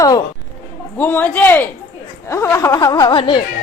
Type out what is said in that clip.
ঘুম হয়েছে? বাবা বাবা রে।